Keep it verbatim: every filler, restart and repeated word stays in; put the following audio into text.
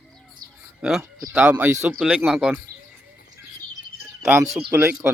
เดี๋ยวไปตามไอ้ซุปเปอร์เล็กมาก่อน ตามซุปเปอร์เล็กก่อน